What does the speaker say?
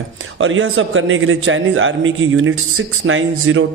और यह सब करने के लिए चाइनीज आर्मी की यूनिट 690।